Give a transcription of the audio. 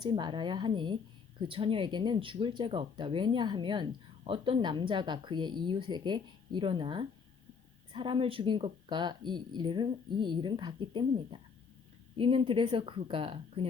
말아야 하니 그 처녀에게는 죽을 죄가 없다. 왜냐하면 어떤 남자가 그의 이웃에게 일어나 사람을 죽인 것과 이 일은 같기 때문이다. 이는 들에서 그가 그녀.